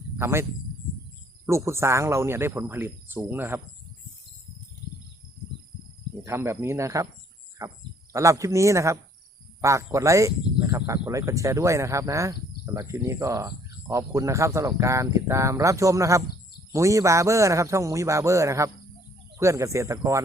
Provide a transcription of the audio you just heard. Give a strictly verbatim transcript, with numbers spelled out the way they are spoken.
ทำให้ ลูกพุทราของเราเนี่ยได้ผลผลิตสูงนะครับ นี่ทำแบบนี้นะครับครับสำหรับคลิปนี้นะครับ ฝากกดไลค์นะครับฝากกดไลค์กดแชร์ด้วยนะครับนะสำหรับคลิปนี้ก็ขอบคุณนะครับสำหรับการติดตามรับชมนะครับมุ้ยบาร์เบอร์นะครับ ช่องมุ้ยบาร์เบอร์นะครับ เพื่อนเกษตรกร